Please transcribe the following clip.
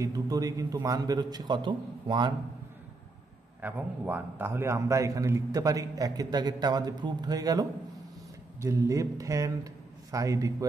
এই দুটোরই কিন্তু মান বেরোচ্ছে কত? ওয়ান এবং ওয়ান। তাহলে আমরা এখানে লিখতে পারি, একের দাগেরটা আমাদের প্রুভড হয়ে গেল যে left hand side equal.